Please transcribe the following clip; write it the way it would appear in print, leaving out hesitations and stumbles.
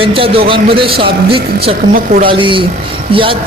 त्यांच्या दोघांमध्ये शाब्दिक चकमक उडाली. यात.